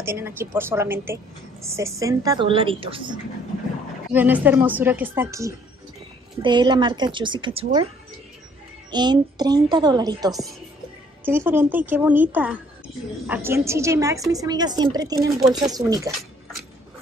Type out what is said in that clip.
Tienen aquí por solamente 60 dolaritos. Ven esta hermosura que está aquí de la marca Juicy Couture en 30 dolaritos. Qué diferente y qué bonita. Aquí en TJ Maxx, mis amigas, siempre tienen bolsas únicas.